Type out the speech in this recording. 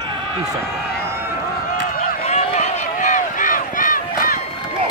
Do something.